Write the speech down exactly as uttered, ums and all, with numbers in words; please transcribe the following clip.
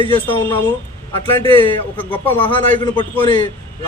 తెలియజేస్తూ ఉన్నాము. అట్లాంటి ఒక గొప్ప మహానాయకుని పట్టుకొని.